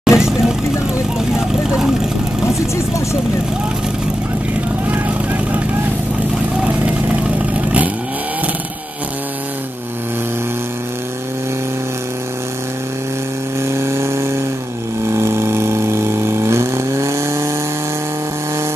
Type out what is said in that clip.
Dnešného finále, ktorý nám predvedú hasiči z Bašovne.